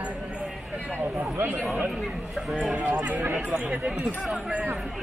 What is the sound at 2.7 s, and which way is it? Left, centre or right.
Speech, right.